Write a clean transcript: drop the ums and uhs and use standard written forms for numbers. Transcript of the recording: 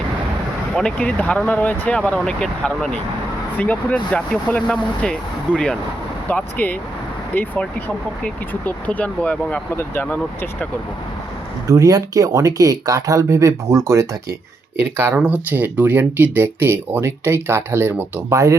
অনেকেরই ধারণা রয়েছে, আবার অনেকের ধারণা নেই। সিঙ্গাপুরের জাতীয় ফলের নাম হচ্ছে ডুরিয়ান। তো আজকে এই ফলটি সম্পর্কে কিছু তথ্য জানবো এবং আপনাদের জানানোর চেষ্টা করব। ডুরিয়ানকে অনেকে কাঁঠাল ভেবে ভুল করে থাকে। এর কারণ হচ্ছে ডুরিয়ানটি দেখতে অনেকটাই কাঁঠালের মতো। বাইরের।